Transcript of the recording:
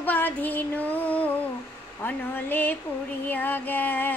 বাঁধিনু অনলে পুড়িয়া গেল।